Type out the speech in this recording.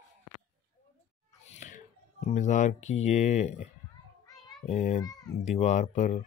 मज़ार की ये दीवार पर।